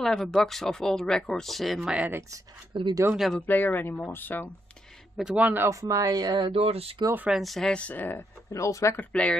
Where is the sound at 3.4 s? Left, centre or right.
Left.